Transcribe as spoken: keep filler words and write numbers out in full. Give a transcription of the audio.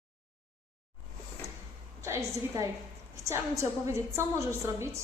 Cześć, witaj. Chciałabym Ci opowiedzieć, co możesz zrobić,